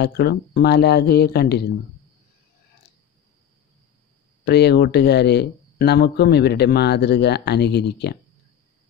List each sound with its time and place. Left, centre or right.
0.0 s speech: left
4.5 s speech: left